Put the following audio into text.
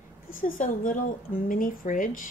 This is a little mini fridge.